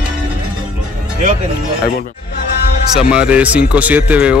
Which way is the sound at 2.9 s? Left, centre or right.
Centre.